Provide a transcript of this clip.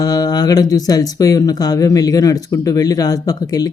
ఆగడం చూసి అలసిపోయి ఉన్న కావ్య మెల్లిగా నడుచుకుంటూ వెళ్ళి రాజు పక్కకి వెళ్ళి.